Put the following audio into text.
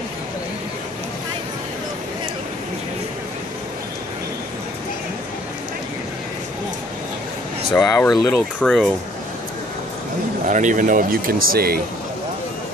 So our little crew, I don't even know if you can see.